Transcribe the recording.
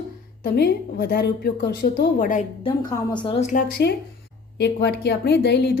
તમે વધારે ઉપયોગ કરશો તો વડા એકદમ ખાવામાં સરસ લાગશે. એક વાટકી આપણે દહીં લીધું.